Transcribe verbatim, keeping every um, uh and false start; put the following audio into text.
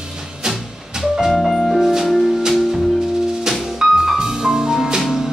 (no speech)